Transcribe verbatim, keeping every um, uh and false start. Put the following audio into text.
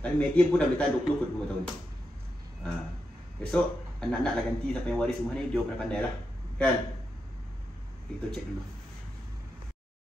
Tapi medium pun dah boleh tahan dua puluh ke dua puluh lima tahun. Ha. Besok anak-anak lah ganti siapa yang waris rumah ni, dia pandai-pandai lah. Kan? Kita check dulu.